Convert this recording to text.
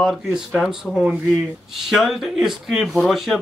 की स्टैम्प्स होंगी। शर्ट इसकी ब्रोशे।